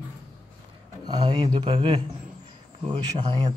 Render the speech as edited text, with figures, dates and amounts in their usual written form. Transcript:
A rainha, deu pra ver? Poxa, a rainha.